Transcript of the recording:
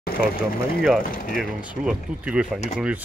Ciao Gianmaria, ti chiedo un saluto a tutti i tuoi fan. Io sono il